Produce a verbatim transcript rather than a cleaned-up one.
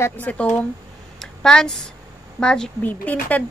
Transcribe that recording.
Is itong Pond's Magic B B. Tinted.